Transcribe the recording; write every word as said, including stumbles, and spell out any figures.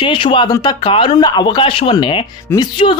ವಿಶೇಷವಾದಂಥ ಕಾನೂನಿನ ಅವಕಾಶವನ್ನೇ ಮಿಸ್ಯೂಸ್.